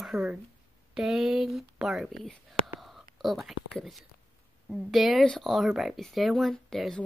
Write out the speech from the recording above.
Her dang Barbies. Oh my goodness. There's all her Barbies. There's one, there's one.